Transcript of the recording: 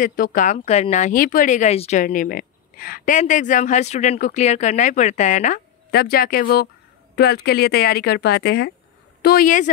तो काम करना ही पड़ेगा इस जर्नी में। 10th exam हर स्टूडेंट को क्लियर करना ही पड़ता है ना, तब जाके वो 12th के लिए तैयारी कर पाते हैं। तो ये।